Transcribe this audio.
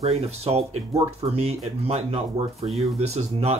Grain of salt. It worked for me. It might not work for you. This is not